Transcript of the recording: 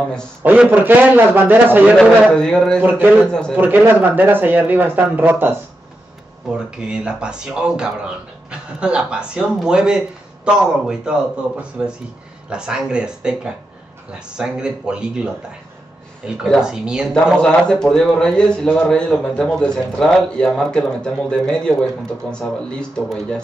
Mames. Oye, ¿por qué las banderas allá arriba? ¿Por qué las banderas allá arriba están rotas? Porque la pasión, cabrón. La pasión mueve todo, güey, todo, todo. Por eso se ve así. La sangre azteca, la sangre políglota, el conocimiento. Quitamos a Arce por Diego Reyes y luego a Reyes lo metemos de central y a Márquez lo metemos de medio, güey, junto con Zavala. Listo, güey, ya.